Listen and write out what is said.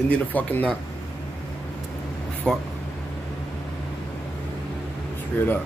Indian the fucking not. Fuck. Straight up.